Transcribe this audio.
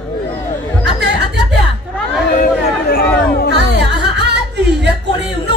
Ate atia? Haya, aha, athire kũ rĩu?